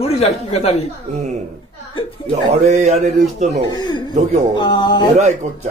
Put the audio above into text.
無理じゃん、弾き語り。うん。いや、あれやれる人の度胸、えらいこっちゃ。